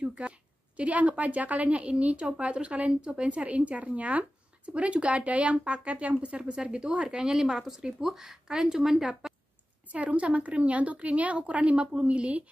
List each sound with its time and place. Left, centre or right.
0.0 s a woman's voice: right
9.8 s a woman's voice: right